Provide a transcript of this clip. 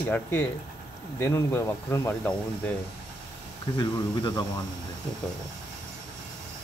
얇게 내놓는 거야 막 그런 말이 나오는데. 그래서 일부러 여기다 담아왔는데. 그러니까요.